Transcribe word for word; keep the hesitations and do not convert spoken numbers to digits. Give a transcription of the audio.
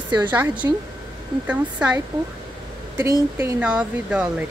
Seu jardim, então sai por trinta e nove dólares.